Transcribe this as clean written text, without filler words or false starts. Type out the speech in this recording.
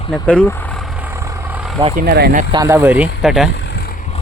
न करू. बाकी न राहिना कांदा भरी तट.